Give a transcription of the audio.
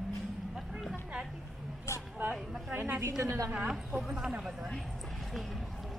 Matry lang natin. Matry natin dito na lang ha. Pupunta ka na ba doon?